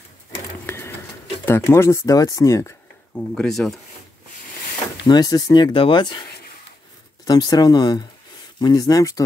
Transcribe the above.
Так, можно давать снег. Он грызет. Но если снег давать, то там все равно мы не знаем, что.